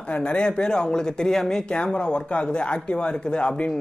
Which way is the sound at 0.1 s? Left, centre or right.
Left.